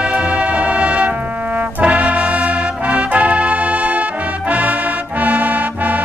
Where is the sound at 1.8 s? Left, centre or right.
Right.